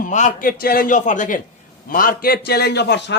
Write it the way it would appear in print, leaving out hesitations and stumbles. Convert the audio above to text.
Market challenge offer দেখেন, market challenge offer.